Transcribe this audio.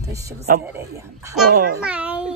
Tô estilo sereia. Oh.